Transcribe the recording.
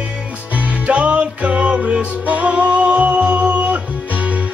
Don't correspond.